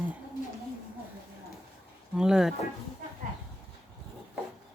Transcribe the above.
เลิศ